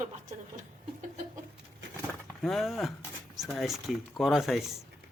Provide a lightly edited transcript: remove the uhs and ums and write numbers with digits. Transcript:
বাচ্চা দেখো। হ্যাঁ, সাইজ কি কড়া সাইজ।